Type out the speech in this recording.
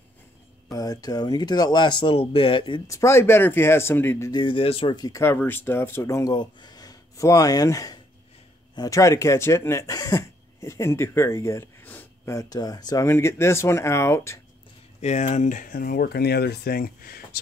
But when you get to that last little bit, it's probably better if you have somebody to do this, or if you cover stuff so it don't go flying. I try to catch it, and it didn't do very good. But so I'm going to get this one out, and I'm going to work on the other thing.